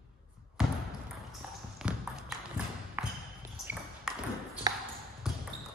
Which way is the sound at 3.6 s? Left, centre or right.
Centre.